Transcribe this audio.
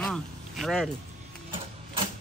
Noel.